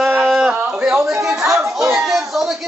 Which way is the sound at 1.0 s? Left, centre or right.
Right.